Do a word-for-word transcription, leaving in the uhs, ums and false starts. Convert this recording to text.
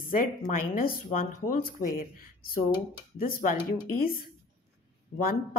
Z minus one whole square. So this value is one.